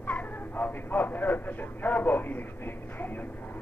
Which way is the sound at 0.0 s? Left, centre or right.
Left.